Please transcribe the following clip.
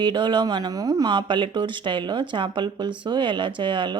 వీడియోలో మనము మా పల్లెటూరు స్టైల్లో చేపల పులుసు ఎలా చేయాలో.